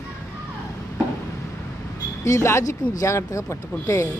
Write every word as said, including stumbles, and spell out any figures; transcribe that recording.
ఈ లాజిక్ని జాగ్రత్తగా పట్టుకుంటే.